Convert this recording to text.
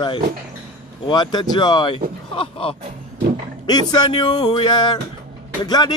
Right. What a joy. It's a new year. You're glad.